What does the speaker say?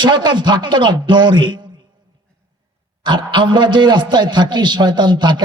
শয়তান থাকতো না ডরে। আর আমরা যে রাস্তায় থাকি শয়তান থাকে।